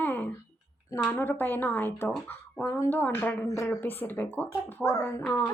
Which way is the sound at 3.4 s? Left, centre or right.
Left.